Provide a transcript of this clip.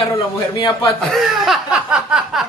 La mujer mía pata.